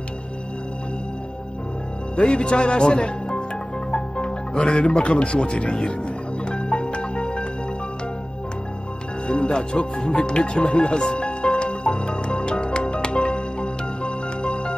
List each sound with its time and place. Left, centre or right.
2.1 s speech: left
3.9 s music: left
4.9 s speech: left
6.5 s music: left
9.5 s speech: left
10.6 s speech: left
10.9 s speech: left
11.1 s music: left